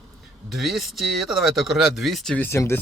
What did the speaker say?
200, та давайте округляти, 280.